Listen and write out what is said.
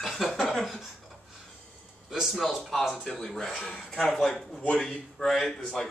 This smells positively wretched. Kind of like woody, right? There's like